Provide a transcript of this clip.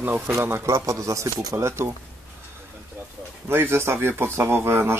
Uchylana klapa do zasypu peletu. No i w zestawie podstawowe narzędzia.